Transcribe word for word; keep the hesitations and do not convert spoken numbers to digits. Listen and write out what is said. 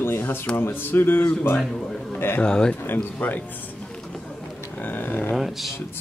It has to run with sudo, but yeah, Oh, wait. Ends breaks. Uh, Alright. Should.